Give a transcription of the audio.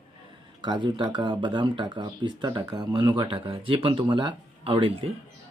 काजू टाका, बदाम टाका, पिस्ता टाका, मनुका टाका, जे पण तुम्हाला आवडेल ते.